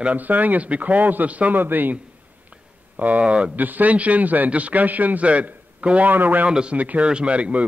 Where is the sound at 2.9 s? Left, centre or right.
Right.